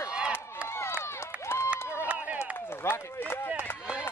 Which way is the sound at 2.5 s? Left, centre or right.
Left.